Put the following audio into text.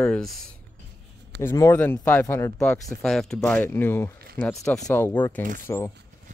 Is more than 500 bucks if I have to buy it new, and that stuff's all working, so.